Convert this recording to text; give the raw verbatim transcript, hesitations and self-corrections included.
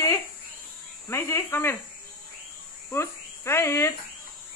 Maisie, come here. Push, say it.